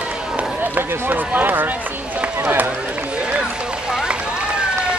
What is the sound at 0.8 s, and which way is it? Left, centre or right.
Run, right.